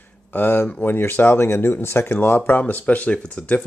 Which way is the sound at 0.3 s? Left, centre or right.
Left.